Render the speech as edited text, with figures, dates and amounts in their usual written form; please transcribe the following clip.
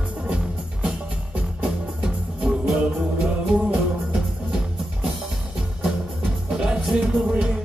That's in the ring.